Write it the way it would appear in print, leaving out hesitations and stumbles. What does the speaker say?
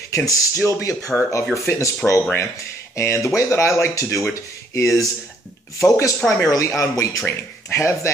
can still be a part of your fitness program. And the way that I like to do it is focus primarily on weight training. Have